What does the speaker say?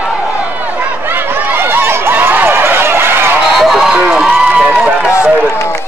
Number 2, Ken Bamasotis.